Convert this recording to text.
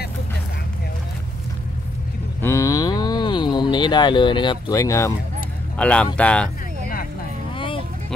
มุมนี้ได้เลยนะครับ สวยงาม อลามตา